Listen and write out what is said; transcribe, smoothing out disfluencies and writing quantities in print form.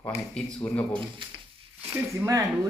ขอให้ติดศูนย์ครับผม คือสิมาดู